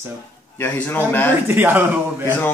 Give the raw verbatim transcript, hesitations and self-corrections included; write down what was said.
So Yeah, he's an old man. Yeah, I'm an old man. He's an old.